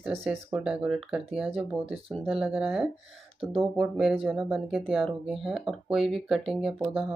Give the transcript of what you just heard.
तरह से इसको डेकोरेट कर दिया है जो बहुत ही सुंदर लग रहा है। तो दो पॉट मेरे जो है ना बन के तैयार हो गए हैं और कोई भी कटिंग या पौधा।